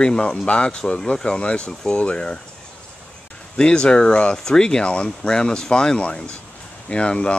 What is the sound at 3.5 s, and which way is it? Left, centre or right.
Speech, centre.